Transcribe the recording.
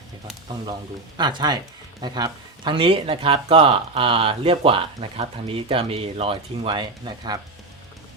เดี๋ยวก่อนต้องลองดูใช่นะครับ ทางนี้นะครับก็ เรียบกว่านะครับ ทางนี้จะมีรอยทิ้งไว้นะครับ